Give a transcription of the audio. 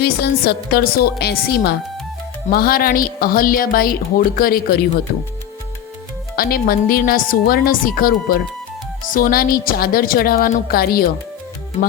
ઈસવીસન 1780માં મહારાણી અહલ્યાબાઈ હોળકરે કર્યું હતું અને મંદિરના સુવર્ણ શિખર ઉપર સોનાની ચાદર ચઢાવવાનું કાર્ય.